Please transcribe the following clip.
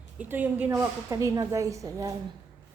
Ito yung ginawa ko kanina, guys. Ayan.